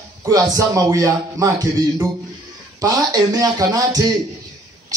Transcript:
kwasa mawĩa ma kĩvindu. Vaa emea kana atĩĩ,